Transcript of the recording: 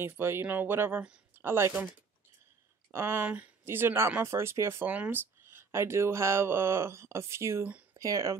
But you know, whatever. I like them. These are not my first pair of foams. I do have a few pair of